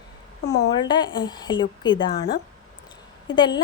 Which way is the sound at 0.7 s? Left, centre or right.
Centre.